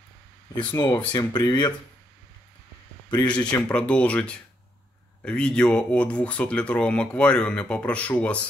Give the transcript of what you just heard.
И снова всем привет. Прежде чем продолжить видео о 200-литровом аквариуме, попрошу вас